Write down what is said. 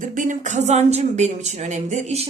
Benim kazancım benim için önemlidir. İşin